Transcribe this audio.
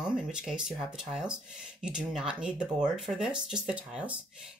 In which case you have the tiles. You do not need the board for this, just the tiles.